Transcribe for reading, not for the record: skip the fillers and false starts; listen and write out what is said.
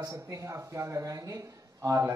सकते हैं। आप क्या लगाएंगे, आर।